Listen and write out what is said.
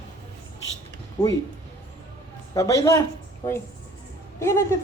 Shh. Uy. Babay na. Uy. Tingnan na.